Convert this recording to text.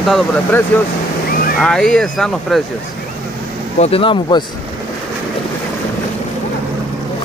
Por los precios, ahí están los precios. Continuamos pues.